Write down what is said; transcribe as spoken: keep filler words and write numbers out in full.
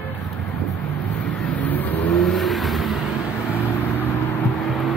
(no speech)